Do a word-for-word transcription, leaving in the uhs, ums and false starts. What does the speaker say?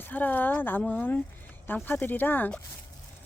살아남은 양파들이랑.